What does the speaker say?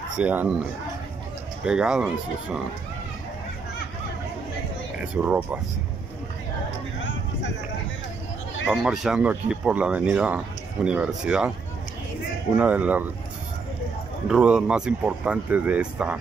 Se han pegado en sus ropas. Van marchando aquí por la avenida Universidad, una de las rutas más importantes de esta